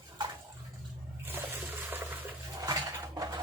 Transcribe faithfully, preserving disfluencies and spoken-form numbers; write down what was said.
(no speech)